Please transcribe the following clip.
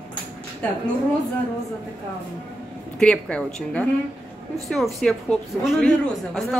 Так, ну роза, роза така. Крепкая очень, да? Мгм. Ну все, все хлопцы ушли. Воно Не роза, воно.